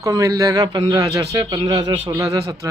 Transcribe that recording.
आपको मिल जाएगा 15,000 से, 15,000, 16,000, 17।